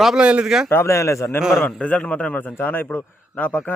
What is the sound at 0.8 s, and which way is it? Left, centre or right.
Speech, left.